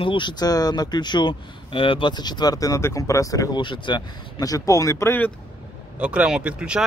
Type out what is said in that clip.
Глушиться на ключу, 24-й на декомпресорі глушиться. Значить, повний привід, окремо підключає.